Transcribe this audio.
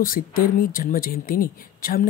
70મી જન્મજયંતિની Jamnagar.